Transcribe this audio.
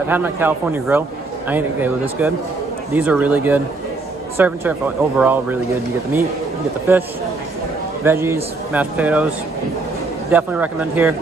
I've had my California Grill. I didn't think they were this good. These are really good. Surf and turf overall really good. You get the meat, you get the fish, veggies, mashed potatoes. Definitely recommend here.